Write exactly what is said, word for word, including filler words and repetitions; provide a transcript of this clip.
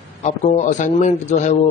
आपको असाइनमेंट जो है वो।